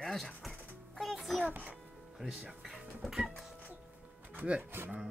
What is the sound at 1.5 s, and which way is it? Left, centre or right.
Speech, right.